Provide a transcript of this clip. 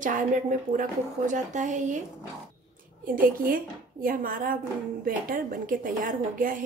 4 minute में पूरा cook हो जाता है ये। देखिए, ये हमारा बैटर बनके तैयार हो गया है।